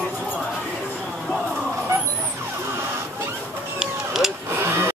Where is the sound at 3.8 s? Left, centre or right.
Centre.